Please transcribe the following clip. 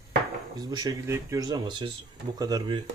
Biz bu şekilde ekliyoruz ama siz bu kadar bir